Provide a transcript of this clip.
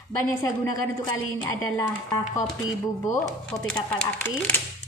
Bahan yang saya gunakan untuk kali ini adalah kopi bubuk, kopi Kapal Api.